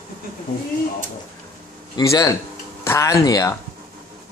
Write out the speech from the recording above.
Iengzen, than nia.